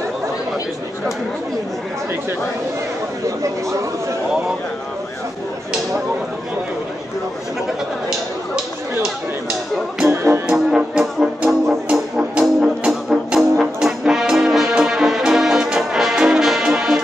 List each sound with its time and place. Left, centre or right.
10.0 s music: right
10.5 s brass instrument: centre
12.2 s music: centre
13.4 s brass instrument: centre